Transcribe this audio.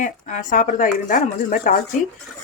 சாப்பிட்றதா இருந்தால் நம்ம வந்து இந்த மாதிரி தாளித்து.